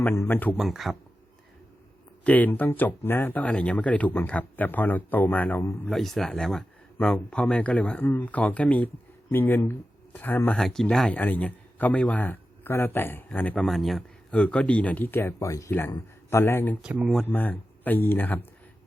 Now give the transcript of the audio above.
มันถูกบังคับ เกณฑ์ต้องจบนะต้องอะไรเงี้ยมันก็เลยถูกบังคับ แต่พอเราโตมาเราอิสระแล้วอะมาพ่อแม่ก็เลยว่าขอแค่มีเงินทำมาหากินได้อะไรเงี้ยก็ไม่ว่าก็แล้วแต่อะไรประมาณเนี้ยเออก็ดีหน่อยที่แกปล่อยทีหลัง ตอนแรกนั้นเข้มงวดมากตีนะครับ